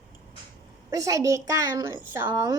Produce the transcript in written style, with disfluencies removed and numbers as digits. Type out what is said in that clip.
ไม่ใช่เดก้าสอง